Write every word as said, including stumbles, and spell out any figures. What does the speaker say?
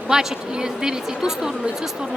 Бачить і дивиться і ту сторону, і цю сторону.